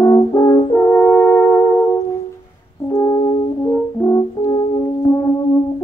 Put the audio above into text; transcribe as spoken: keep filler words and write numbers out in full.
(no speech)